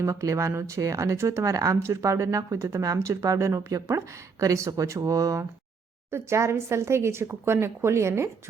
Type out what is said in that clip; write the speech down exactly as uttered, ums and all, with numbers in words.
નિમક લેવાનું છે અને જો તમારે આમચૂર પાવડર નાખવું હોય તો તમે આમચૂર પાવડરનો ઉપયોગ પણ કરી શકો છો. તો ચાર વિસલ થઈ ગઈ છે, કુકરને ખોલી અને.